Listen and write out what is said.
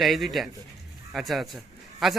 এই দুইটা। আচ্ছা আচ্ছা আচ্ছা।